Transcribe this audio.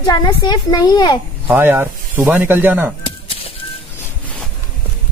जाना सेफ नहीं है। हाँ यार, सुबह निकल जाना।